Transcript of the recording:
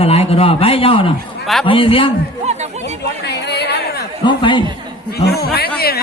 หลายกระดอไปเจ้าน่ะไปเสียง ลงไป